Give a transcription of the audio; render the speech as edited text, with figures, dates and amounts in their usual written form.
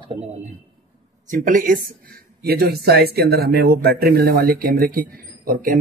करने वाले हैं। सिंपली ये जो हिस्सा है इसके अंदर हमें वो बैटरी मिलने वाली है कैमरे की, और कैमरे।